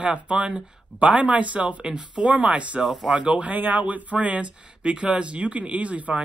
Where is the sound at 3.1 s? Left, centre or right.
Right.